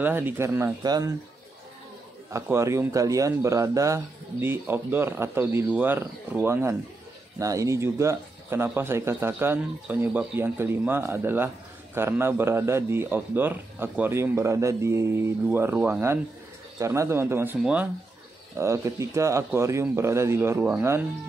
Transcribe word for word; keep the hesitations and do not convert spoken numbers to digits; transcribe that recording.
Dikarenakan akuarium kalian berada di outdoor atau di luar ruangan. Nah, ini juga kenapa saya katakan penyebab yang kelima adalah karena berada di outdoor, akuarium berada di luar ruangan. Karena teman-teman semua, ketika akuarium berada di luar ruangan,